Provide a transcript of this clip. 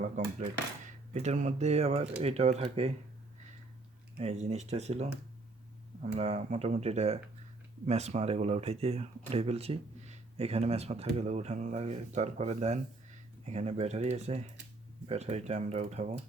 Complete. এটার মধ্যে আবার এটাও থাকে, এই জিনিসটা ছিল। আমরা মোটামুটি এটা ম্যাসমার এগুলো উঠাই ফেলছি। এখানে ম্যাসমার থাকলে উঠানো লাগে। তারপরে দেন এখানে ব্যাটারি আছে, ব্যাটারিটা আমরা উঠাবো।